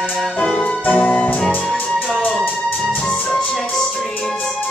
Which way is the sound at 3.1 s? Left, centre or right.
Centre.